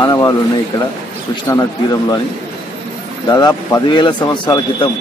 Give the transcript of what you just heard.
ఆనవాళ్ళు ఉన్నాయి ఇక్కడ కృష్ణానది తీరంలో అని. దాదాపు 10,000 సంవత్సరాల క్రితం.